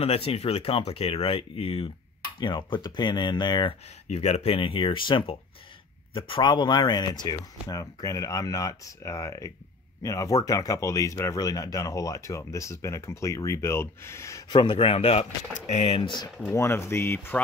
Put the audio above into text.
And that seems really complicated, right? You know, put the pin in there, you've got a pin in here, simple. The problem I ran into, now granted, I'm not, you know, I've worked on a couple of these, but I've really not done a whole lot to them. This has been a complete rebuild from the ground up. And one of the